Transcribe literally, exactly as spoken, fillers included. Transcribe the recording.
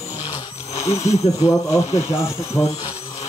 In dieser Form auf der Schachtel kommt.